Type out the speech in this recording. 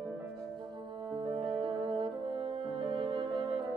(no speech)